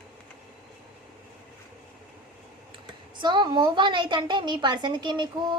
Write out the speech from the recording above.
So move on అయితే అంటే మీ పర్సన్కి మీకు